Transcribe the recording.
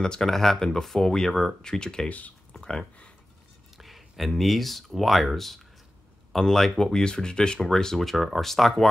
That's going to happen before we ever treat your case, okay? And these wires, unlike what we use for traditional braces, which are stock wires,